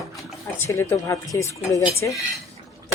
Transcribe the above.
আর ছেলে তো ভাত খেয়ে স্কুলে গেছে।